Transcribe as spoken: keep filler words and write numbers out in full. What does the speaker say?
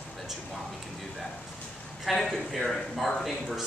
that you want, we can do that. Kind of comparing marketing versus